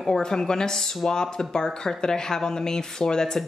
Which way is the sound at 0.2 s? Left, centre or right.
Left.